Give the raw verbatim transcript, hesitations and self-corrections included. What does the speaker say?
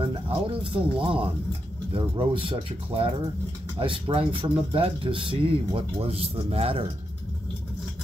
When out of the lawn there rose such a clatter, I sprang from the bed to see what was the matter.